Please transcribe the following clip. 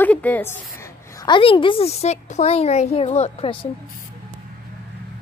Look at this. I think this is sick plane right here. Look, Preston.